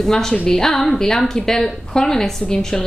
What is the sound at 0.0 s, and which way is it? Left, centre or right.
A woman's voice, centre.